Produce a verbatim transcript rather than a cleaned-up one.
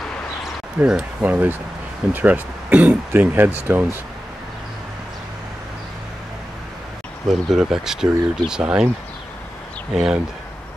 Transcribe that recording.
Here, one of these interesting headstones. A little bit of exterior design and